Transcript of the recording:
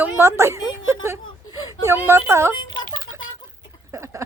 Yung mata. Yung mata.